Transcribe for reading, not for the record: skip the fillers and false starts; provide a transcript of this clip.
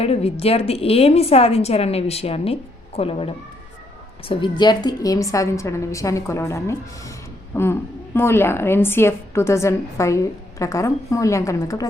విద్యార్థి ఏమి సాధించారనే విషయాన్ని కొలవడం. సో విద్యార్థి ఏమి సాధించాడనే విషయాన్ని కొలవడాన్ని NCF 2005 ప్రకారం మూల్యాంకనం యొక్క.